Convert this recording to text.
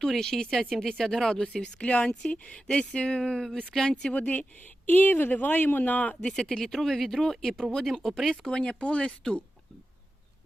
60-70 градусів в склянці, десь в склянці води, і виливаємо на 10-літрове відро і проводимо оприскування по листу.